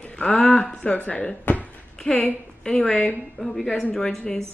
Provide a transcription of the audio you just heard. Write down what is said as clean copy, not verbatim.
Ah, so excited. Okay, anyway, I hope you guys enjoyed today's